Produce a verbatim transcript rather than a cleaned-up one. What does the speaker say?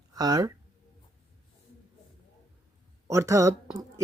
আর অর্থাৎ।